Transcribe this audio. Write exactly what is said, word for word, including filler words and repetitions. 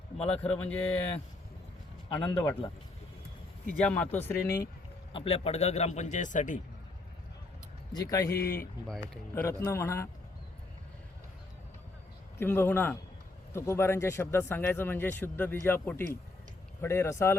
मला खरं म्हणजे आनंद वाटला की ज्या मातोश्रीनी आपल्या पडघा ग्रामपंचायतसाठी जी काही रत्न म्हणा किंबहुना तुकोबारांच्या शब्दात सांगायचं म्हणजे शुद्ध बीजापोटी फळे रसाल.